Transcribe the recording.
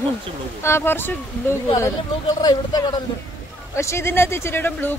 ആ, കുറച്ച് ബ്ലൂ കൂടുതൽ. ബ്ലൂ കളറാ ഇവിടുത്തെ കടലിന്. പക്ഷെ ഇതിനകത്ത് ഇച്ചിരിയുടെ ബ്ലൂ.